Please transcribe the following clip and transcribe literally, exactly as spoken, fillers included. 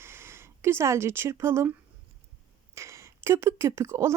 Güzelce çırpalım. Köpük köpük olan